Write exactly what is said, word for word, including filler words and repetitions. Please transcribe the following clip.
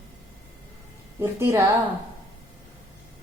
ಇರ್ತೀರಾ?